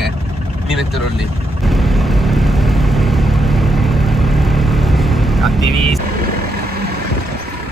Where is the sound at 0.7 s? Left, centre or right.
Centre.